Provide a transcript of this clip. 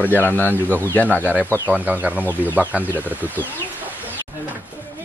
Perjalanan juga hujan agak repot kawan-kawan karena mobil bak kan tidak tertutup.